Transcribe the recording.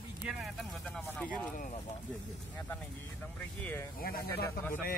Pinggir ngeten mboten napa-napa. Pinggir mboten napa. Nggih. Ngeten iki teng mriki ya. Enak nyetor tenggone.